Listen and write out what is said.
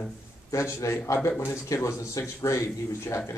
bench today. I bet when this kid was in sixth grade, he was jacking.